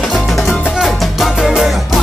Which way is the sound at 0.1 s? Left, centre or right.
Centre.